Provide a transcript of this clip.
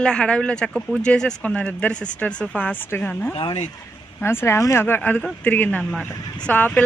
ఇలా హడావిలో చక్క పూజ చేసేసుకున్నారు ఇద్దరు సిస్టర్స్ ఫాస్ట్గాను. శ్రావణి అదిగో తిరిగింది అనమాట. సో ఆ పిల్ల.